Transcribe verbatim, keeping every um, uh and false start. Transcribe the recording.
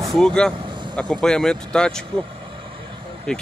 Fuga, acompanhamento tático.